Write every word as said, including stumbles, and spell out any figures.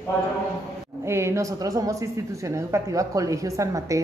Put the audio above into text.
Eh, nosotros somos institución educativa Colegio San Mateo.